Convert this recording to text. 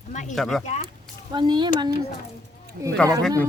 มาอีก จับแล้ว นะจ๊ะ วันนี้มัน กลับมาเพชร